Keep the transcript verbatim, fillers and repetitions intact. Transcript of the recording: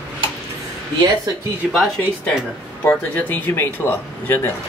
E essa aqui de baixo é externa, porta de atendimento lá, janela.